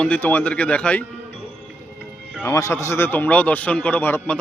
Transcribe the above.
মন্দির তোমাদেরকে দেখাই, আমার সাথে সাথে তোমরাও দর্শন করো ভারত মাতা।